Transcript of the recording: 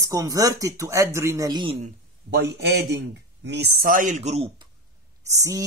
Converted to adrenaline by adding methyl group. C.